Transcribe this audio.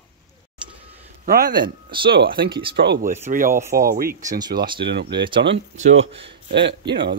Right then, so I think it's probably 3 or 4 weeks since we last did an update on them. So, you know,